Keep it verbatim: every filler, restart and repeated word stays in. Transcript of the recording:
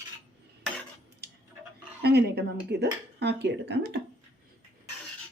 അങ്ങനെയൊക്കെ നമുക്കിത് ആക്കിയെടുക്കാം കേട്ടോ.